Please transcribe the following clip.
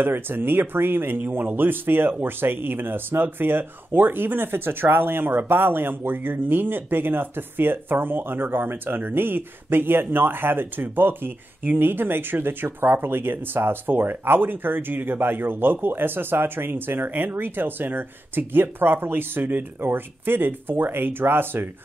Whether it's a neoprene and you want a loose fit, or say even a snug fit, or even if it's a trilam or a bilam where you're needing it big enough to fit thermal undergarments underneath, but yet not have it too bulky, you need to make sure that you're properly getting sized for it. I would encourage you to go by your local SSI training center and retail center to get properly suited or fitted for a dry suit.